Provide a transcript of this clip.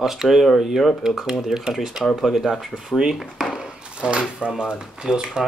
Australia or Europe, it'll come with your country's power plug adapter free, only from DealsPrime.